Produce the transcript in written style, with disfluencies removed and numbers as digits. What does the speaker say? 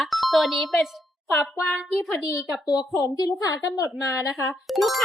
ตัวนี้เป็นความกว้างที่พอดีกับตัวโครงที่ลูกค้ากำหนดมานะคะลูกค้า